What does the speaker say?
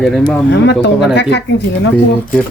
จะได้มา มาตรงกันคักๆ จังซี่แหละเนาะ ปีนี้ติ